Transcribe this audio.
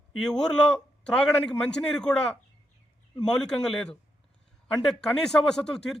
ఈ ఊరిలో త్రాగడానికి మంచినీరు కూడా మౌలికంగా లేదు. అంటే కనీస వసతులు.